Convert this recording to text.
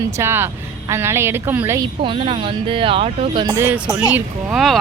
இருந்துச்சா, அதனால் எடுக்க முடியல. இப்போ வந்து நாங்கள் வந்து ஆட்டோவுக்கு வந்து சொல்லியிருக்கோம்.